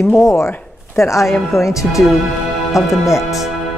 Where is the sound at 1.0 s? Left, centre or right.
Left.